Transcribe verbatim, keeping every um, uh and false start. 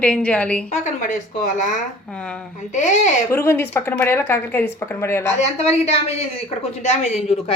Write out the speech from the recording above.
ఏం చేయాలి? పక్కన పడేసుకోవాలా. ఆ. అంటే పురుగుని తీసి పక్కన పడేయాలా, కాకరకాయ తీసి పక్కన పడేయాలా? అది ఎంతవరకు డ్యామేజ్ అయింది? ఇక్కడ కొంచెం డ్యామేజ్ అయింది చూడు.